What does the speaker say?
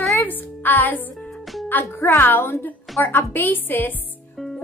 Serves as a ground or a basis.